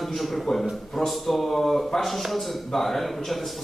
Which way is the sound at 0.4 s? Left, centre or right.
Centre.